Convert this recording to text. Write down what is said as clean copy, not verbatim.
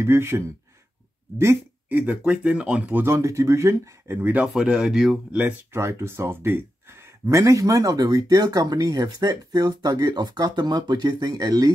Distribution. This is the question on Poisson distribution, and without further ado, let's try to solve this. Management of the retail company have set sales target of customer purchasing at least